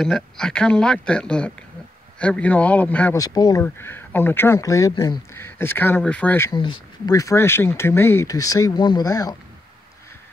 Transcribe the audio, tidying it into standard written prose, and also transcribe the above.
And I kind of like that look. You know, all of them have a spoiler on the trunk lid, and it's kind of refreshing to me to see one without.